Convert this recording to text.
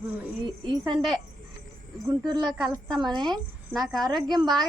ఈ సండే గుంటూరులో కలుస్తామని. నాకు ఆరోగ్యం బాగా.